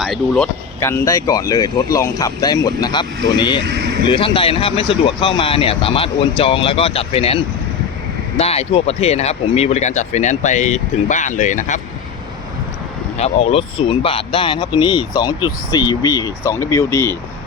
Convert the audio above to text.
ายดูรถกันได้ก่อนเลย ทดลองขับได้หมดนะครับ ตัวนี้หรือท่านใดนะครับไม่สะดวกเข้ามาเนี่ยสามารถโอนจองแล้วก็จัดไฟแนนซ์ ได้ทั่วประเทศนะครับ ผมมีบริการจัดไฟแนนซ์ไปถึงบ้านเลยนะครับ นะครับออกรถ0บาทได้นะครับตัวนี้ 2.4V 2WD.